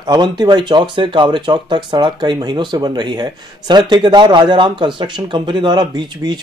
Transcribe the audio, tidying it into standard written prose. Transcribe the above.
अवंतीबाई चौक से कावरे चौक तक सड़क कई महीनों से बन रही है। सड़क ठेकेदार राजाराम कंस्ट्रक्शन कंपनी द्वारा बीच बीच